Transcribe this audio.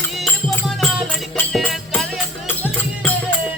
இருப்பமானால் அடிக்கண்ணே நான் கதை என்று சொல்லுகிறேன்.